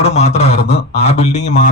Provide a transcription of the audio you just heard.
മാത്രമായിരുന്നു. ആ ബിൽഡിംഗ്.